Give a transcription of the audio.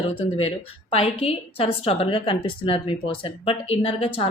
జరుగుతుంది వేరు. పైకి చాలా స్టబర్న్గా కనిపిస్తున్నారు మీ పర్సన్. బట్ ఇన్నర్గా చాలా.